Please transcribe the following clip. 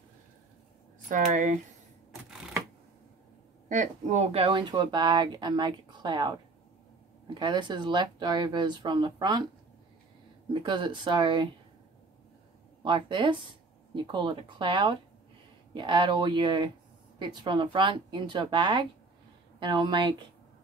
So it will go into a bag and make a cloud. Okay, this is leftovers from the front. Because it's so like this, you call it a cloud. You add all your bits from the front into a bag and it'll make